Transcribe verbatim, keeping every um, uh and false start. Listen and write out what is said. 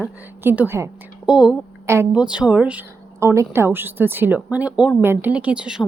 কিন্তু হ্যাঁ, ও এক বছর অনেকটা অসুস্থ ছিল, মানে ওর মেন্টালি কিছু।